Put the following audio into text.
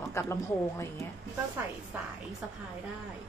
กับลำโพงอะไรอย่างเงี้ยก็ใส่สายสะพายได้